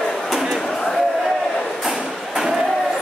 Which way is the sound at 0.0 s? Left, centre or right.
Centre.